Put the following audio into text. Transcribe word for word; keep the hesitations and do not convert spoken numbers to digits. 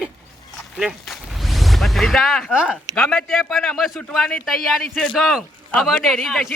લે ભત્રીજા, હા. ગમે તે પણ અમે છૂટવાની તૈયારી છે. જો હવે ડેરી જશી.